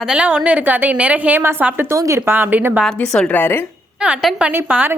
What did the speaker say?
அதெல்லாம் ஒன்றும் இருக்காது, இந்நேரம் ஹேமா சாப்பிட்டு தூங்கியிருப்பான் அப்படின்னு பாரதி சொல்கிறாரு. அட்டன் பண்ணி பாருங்க.